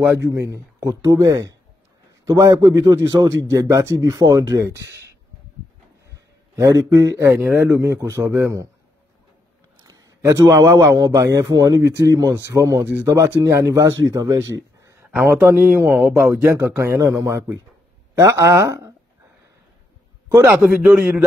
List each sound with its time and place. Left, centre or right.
0.0 s speech: right
0.3 s a man's voice: right
6.5 s speech: right
7.2 s speech: right
7.7 s speech: right
9.8 s a man's voice: right
14.8 s a sound: right
15.0 s speech: centre
16.0 s a man's voice: centre
16.3 s a woman's voice: centre; by 18.9 s right
20.8 s a man's voice: centre